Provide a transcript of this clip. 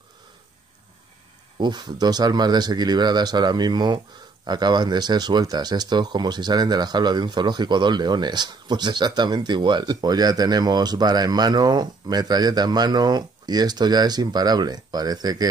Uf, dos almas desequilibradas ahora mismo acaban de ser sueltas. Esto es como si salen de la jaula de un zoológico dos leones. Pues exactamente igual. Pues ya tenemos vara en mano, metralleta en mano y esto ya es imparable. Parece que